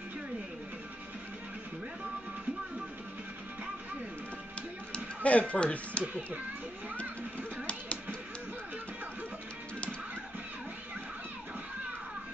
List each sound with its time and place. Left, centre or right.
4.9 s speech: left